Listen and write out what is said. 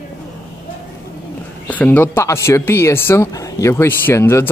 很多大学毕业生也会选择。